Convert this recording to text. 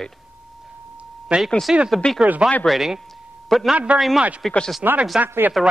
Now you can see that the beaker is vibrating, but not very much because it's not exactly at the right